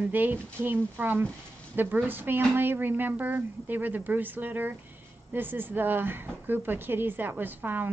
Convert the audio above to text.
They came from the Bruce family, remember? They were the Bruce litter. This is the group of kitties that was found.